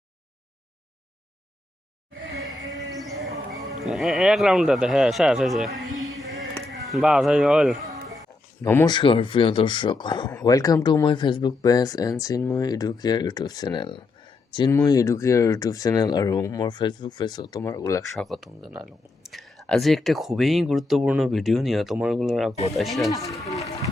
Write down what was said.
এক রাউন্ডাতে হ্যাঁ শেষ হয়েছে, বাস হল। নমস্কার প্রিয় দর্শক, welcome to my Facebook page and Chinmoy Educare YouTube channel. Chinmoy Educare YouTube channel আৰু মোৰ ফেচবুক পেজত তোমাৰগুলাক স্বাগতম জনালোঁ। আজি একটা খুবেই গুরুত্বপূর্ণ ভিডিও নিয়ে তোমারগুলোর আগত এসে আছি।